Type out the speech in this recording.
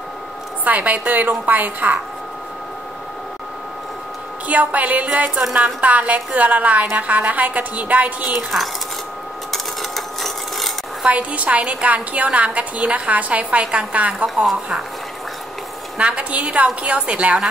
ใส่ใบเตยลงไปค่ะ เคี่ยวไปเรื่อยๆจนน้ำตาลและเกลือละลายนะคะและให้กะทิได้ที่ค่ะ ไฟที่ใช้ในการเคี่ยวน้ำกะทินะคะใช้ไฟกลางๆก็พอค่ะ น้ำกะทิที่เราเคี่ยวเสร็จแล้วนะ